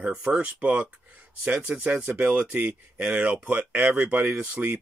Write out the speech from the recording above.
Her first book, Sense and Sensibility, and it'll put everybody to sleep.